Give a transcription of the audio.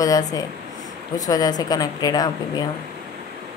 उस वजह से कनेक्टेड है अभी भी हम।